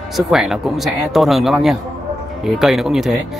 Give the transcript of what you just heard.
Sức khỏe nó cũng sẽ tốt hơn các bác nhá. Thì cây nó cũng như thế.